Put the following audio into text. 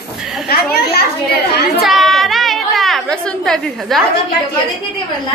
बिचरा यता हाम्रो सुन्तली। हजुर।